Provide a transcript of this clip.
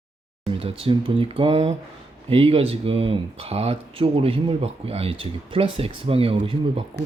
지금 보니까 A가 지금 가 쪽으로 힘을 받고, 아니 저기 플러스 X 방향으로 힘을 받고.